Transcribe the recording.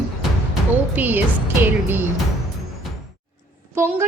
OPS கேள்வி. பொங்கல்.